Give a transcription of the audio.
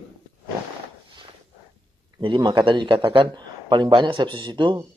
Ya. Jadi maka tadi dikatakan paling banyak sepsis itu